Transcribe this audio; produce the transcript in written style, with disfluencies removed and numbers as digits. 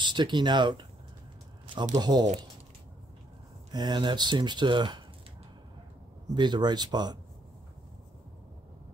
Sticking out of the hole. And that seems to be the right spot.